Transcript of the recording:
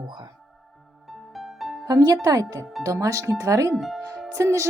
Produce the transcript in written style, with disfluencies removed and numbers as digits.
Пам'ятайте, домашні тварини – це не